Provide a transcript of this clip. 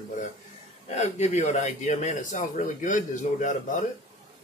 But I'll give you an idea, man. It sounds really good. There's no doubt about it.